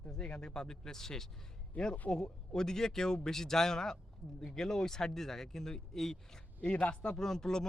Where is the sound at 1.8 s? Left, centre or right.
Left.